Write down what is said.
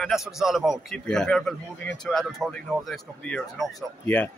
And that's what it's all about. Keep the conveyor belt moving into adult hurling over the next couple of years, you know. So yeah.